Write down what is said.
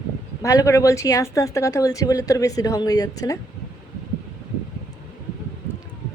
ভালো করে বলছি, আস্তে আস্তে কথা বলছি বলে তোর বেশি ঢং হয়ে যাচ্ছে না?